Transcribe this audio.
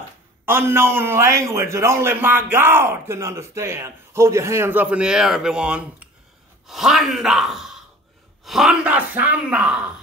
Unknown language that only my God can understand. Hold your hands up in the air, everyone. Honda. Honda Shanda.